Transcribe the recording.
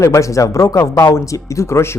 Як бачите, взяв Брока в баунті, і тут, коротше,